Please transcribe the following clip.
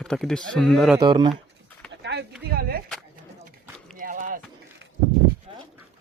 आता किती सुंदर वातावरण आहे. काय किती घाले?